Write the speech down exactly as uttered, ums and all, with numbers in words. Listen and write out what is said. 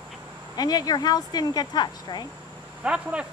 And yet your house didn't get touched, right? That's what I.